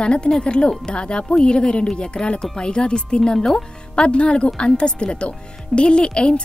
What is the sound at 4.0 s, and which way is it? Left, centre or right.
A woman's voice, left.